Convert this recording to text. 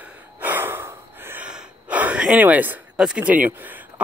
Anyways, let's continue.